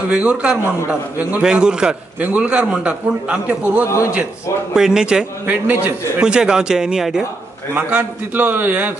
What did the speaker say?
वेंगुरकार म्हणटात. वेंगुरकार. वेंगुलकार म्हणटात, पूण आमचे पुर्वज गोंयचेच. पेडणेचे? पेडणेचेच. खंयचे गांवचे, एनी आयडिया? म्हाका तितलो हें.